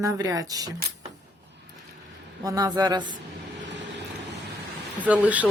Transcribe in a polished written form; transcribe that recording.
Навряд чи. Вона зараз залишила.